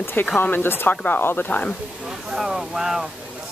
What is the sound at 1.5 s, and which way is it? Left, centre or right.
Speech, left.